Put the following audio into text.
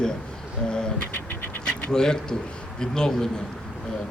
Проекту відновлення.